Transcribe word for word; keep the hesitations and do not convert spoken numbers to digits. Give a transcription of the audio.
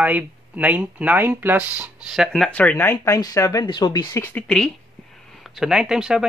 nine, nine plus, sorry, nine times seven, this will be sixty-three. So nine times seven.